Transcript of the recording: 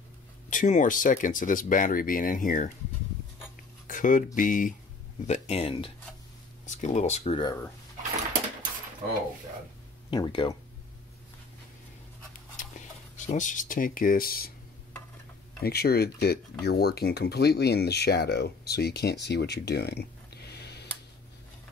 2 more seconds of this battery being in here could be the end. Let's get a little screwdriver. Oh God. Here we go. So let's just take this, make sure that you're working completely in the shadow so you can't see what you're doing.